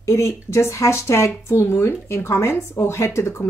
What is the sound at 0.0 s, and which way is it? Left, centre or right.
Speech, left.